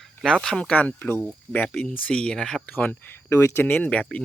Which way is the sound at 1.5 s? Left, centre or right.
Right.